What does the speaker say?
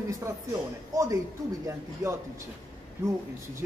Somministrazione o dei tubi di antibiotici più il sigillo.